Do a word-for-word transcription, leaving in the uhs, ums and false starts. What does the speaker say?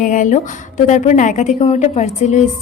গেল। তো তারপর নায়িকা থেকে আমার একটা পার্সেলও এসেছে।